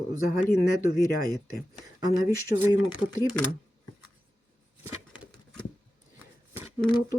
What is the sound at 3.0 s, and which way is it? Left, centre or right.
Speech, centre.